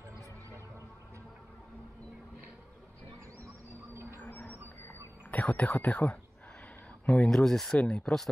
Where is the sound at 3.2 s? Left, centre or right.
Right.